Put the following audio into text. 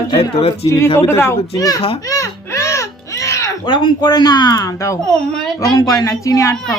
এই তোরা চিনি খাবি তো? শুধু চিনি খা। ওরকম করে না, দাও। ওরকম করে না, চিনি আটকাও।